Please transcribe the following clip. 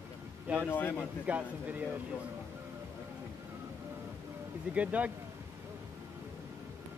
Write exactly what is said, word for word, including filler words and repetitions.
Yeah, no, I am on He's got some video issues. Is he good, Doug?